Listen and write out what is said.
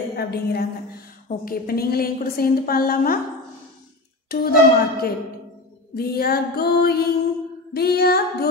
அப்படிங்கிறாங்க. ஓகே, இப்போ நீங்களும் என் கூட சேர்ந்து பாடலாமா? To the market we are going, we are.